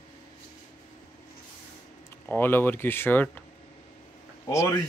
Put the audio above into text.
All over की shirt. और।